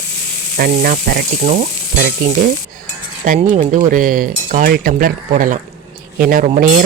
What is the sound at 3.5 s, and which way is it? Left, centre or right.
Speech, right.